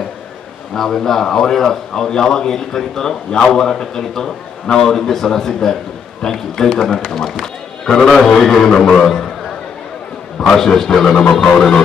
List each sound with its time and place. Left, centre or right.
0.7 s a man's voice: centre
8.7 s a man's voice: centre
10.4 s a man's voice: centre